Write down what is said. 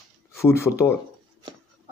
Food for thought.